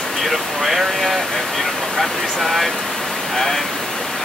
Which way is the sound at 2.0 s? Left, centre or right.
Centre.